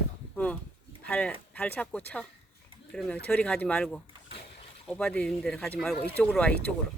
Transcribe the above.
발 잡고 쳐. 그러면 저리 가지 말고, 오빠들 있는 데로 가지 말고 이쪽으로 와, 이쪽으로.